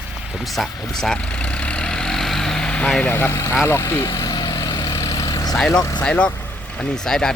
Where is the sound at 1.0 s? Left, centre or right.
Centre.